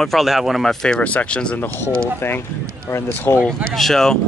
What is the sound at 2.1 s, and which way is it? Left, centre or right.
Speech, left.